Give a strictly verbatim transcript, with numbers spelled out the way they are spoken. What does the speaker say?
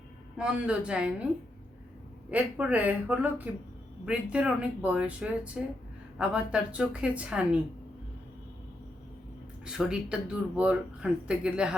মন্দ যায়নি। এরপরে হলো কি, বৃদ্ধের অনেক বয়স হয়েছে, আবার তার চোখে ছানি, শরীরটা দুর্বল, হাঁটতে গেলে।